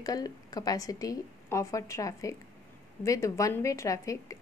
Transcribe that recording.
Capacity of a traffic with one way traffic.